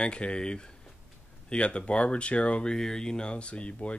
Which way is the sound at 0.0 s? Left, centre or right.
Left.